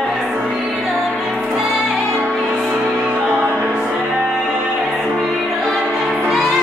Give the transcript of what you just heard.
Sweet understanding. Sweet understanding.